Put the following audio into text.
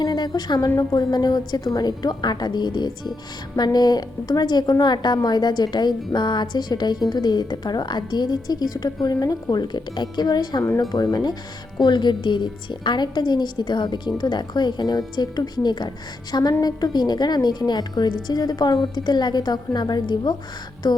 এখানে দেখো সামান্য পরিমাণে হচ্ছে তোমার একটু আটা দিয়ে দিয়েছি, মানে তোমরা যে কোনো আটা ময়দা যেটাই আছে সেটাই কিন্তু দিয়ে দিতে পারো। আর দিয়ে দিচ্ছি কিছুটা পরিমাণে কোলগেট, একেবারে সামান্য পরিমাণে কোলগেট দিয়ে দিচ্ছি। আরেকটা জিনিস দিতে হবে কিন্তু, দেখো এখানে হচ্ছে একটু ভিনেগার, সামান্য একটু ভিনেগার আমি এখানে অ্যাড করে দিচ্ছি, যদি পরবর্তীতে লাগে তখন আবার দিব। তো।